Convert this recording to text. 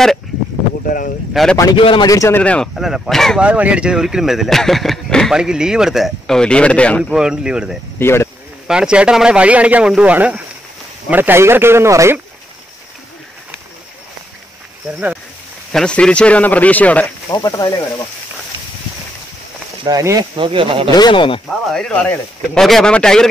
രാവിലെ പണിക്ക് പോകാതെ മടിയടിച്ച് വന്നിരുന്നതാണോ? അല്ല, പണിക്ക് പോകാതെ മണിയടിച്ചത് ഒരിക്കലും വരുന്നില്ല. പണിക്ക് ലീവ് എടുത്തേ. ഓ, ലീവ് എടുത്തതാണ്. ലീവ് എടുത്തേ. ലീവ് എടുത്ത. അതാണ് ചേട്ടൻ നമ്മളെ വഴി കാണിക്കാൻ കൊണ്ടുപോവാണ്. നമ്മുടെ ടൈഗർ കേവ് എന്ന് പറയും. ചേട്ടൻ തിരിച്ചു വരുമെന്ന പ്രതീക്ഷയോടെ. ഓക്കെ, അപ്പൊ ടൈഗർ.